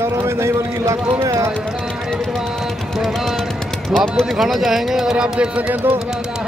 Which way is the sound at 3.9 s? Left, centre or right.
Centre.